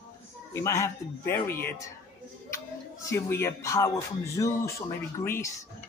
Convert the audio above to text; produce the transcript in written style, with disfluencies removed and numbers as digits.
We might have to bury it. See if we get power from Zeus or maybe Greece.